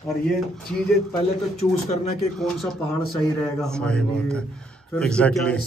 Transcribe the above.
और ये चीज़ें पहले तो चूज करना कि कौन सा पहाड़ सही रहेगा हमारे लिए, फिर उसकी क्या।